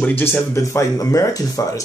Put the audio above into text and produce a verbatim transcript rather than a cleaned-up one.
But he just haven't been fighting American fighters.